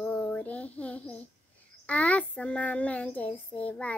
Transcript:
हो रहे हैं, आसमां में जैसे।